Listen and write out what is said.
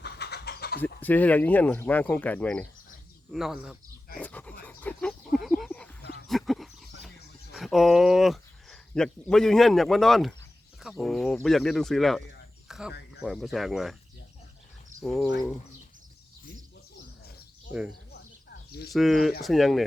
สิเฮ็ดหยังอยู่เฮือนวางโครงการไว้นี่ นอนครับ อ๋ออยากมาอยู่เฮือนอยากมานอน ครับผม โอ้บ่อยากเรียนหนังสือแล้ว ครับ โอ้ยบ่สร้างมาโอ้เออซื้อหยังเนี่ย